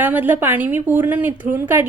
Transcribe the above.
मधलं पाणी मी पूर्ण निथळून काढलं.